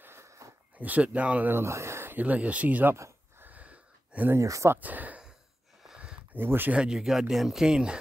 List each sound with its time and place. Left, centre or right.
0.0 s a sound: right
0.7 s speech: right
1.5 s speech: right
2.1 s speech: right
2.9 s a sound: right
4.4 s speech: right
4.7 s a sound: right
6.3 s speech: right
6.8 s speech: centre